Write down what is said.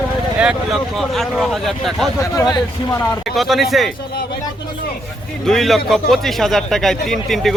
1,18,000 টাকা। হযরতপুর হাটের সীমানার। কত নিছে? 2,25,000 টাকায় তিনটি।